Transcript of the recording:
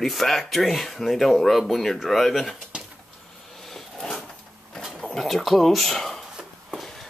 Factory, and they don't rub when you're driving. But they're close.